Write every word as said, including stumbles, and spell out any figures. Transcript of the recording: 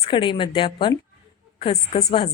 कढईमध्ये आपण खसखस भाज.